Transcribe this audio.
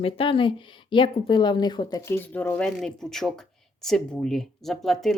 Сметани. Я купила в них отакий здоровенний пучок цибулі. Заплатила.